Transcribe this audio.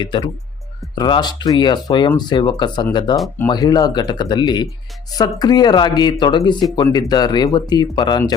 ಇದ್ದರು. ರಾಷ್ಟ್ರೀಯ ಸ್ವಯಂ ಸೇವಕ ಸಂಘದ ಮಹಿಳಾ ಘಟಕದಲ್ಲಿ ಸಕ್ರಿಯರಾಗಿ ತೊಡಗಿಸಿಕೊಂಡಿದ್ದ ರೇವತಿ.